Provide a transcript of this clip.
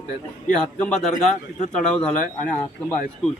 ही हातखंबा दर्गा तिथं चढाव झाला आहे आणि हातखंबा हायस्कूल.